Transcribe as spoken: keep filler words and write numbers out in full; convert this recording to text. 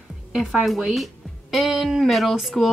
If I wait. In middle school,